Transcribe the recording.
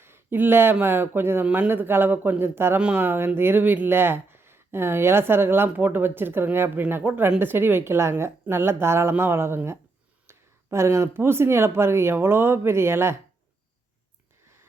இல்லை கொஞ்சம் மண்ணுக்கு கலவை கொஞ்சம் தரமாக இந்த எருவு இல்லை, இலை சருகெல்லாம் போட்டு வச்சுருக்குறேங்க அப்படின்னா கூட 2 செடி வைக்கலாங்க. நல்லா தாராளமாக வளருங்க. பாருங்கள், அந்த பூசணி இலை பாருங்கள், எவ்வளோ பெரிய இலை.